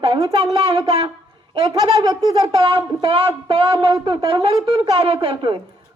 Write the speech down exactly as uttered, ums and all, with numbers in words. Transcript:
हे चांगलं आहे का? एखादा व्यक्ती जर तळा तळा तळमळीतून तळमळीतून कार्य करतोय.